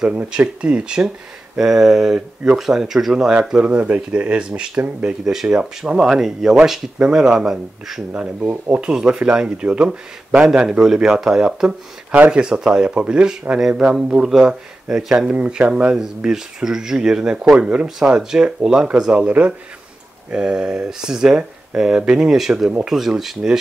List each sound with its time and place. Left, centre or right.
0.6 s speech: centre
3.7 s speech: right; by 8.0 s centre
8.1 s speech: centre
12.1 s speech: right
15.3 s speech: right; by 23.6 s centre